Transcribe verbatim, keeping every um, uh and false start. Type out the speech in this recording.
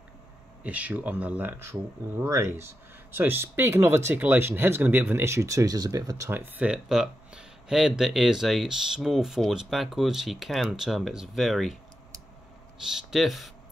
Issue on the lateral raise. So speaking of articulation, head's gonna be a bit of an issue too, so it's a bit of a tight fit, but head that is a small forwards backwards. He can turn, but it's very stiff.